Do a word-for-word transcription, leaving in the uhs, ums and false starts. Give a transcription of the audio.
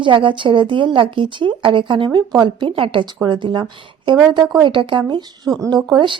জায়গা ছেড়ে দিয়ে লাগিয়েছি, আর এখানে আমি বল পিন অ্যাটাচ করে দিলাম। এবার দেখো, এটাকে আমি সুন্দর করে।